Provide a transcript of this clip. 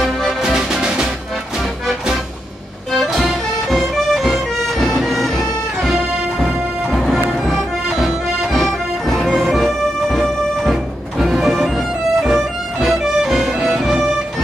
(no speech)